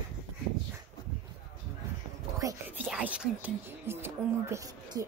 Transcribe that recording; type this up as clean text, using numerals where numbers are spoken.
Okay, the ice cream thing is the only way to get.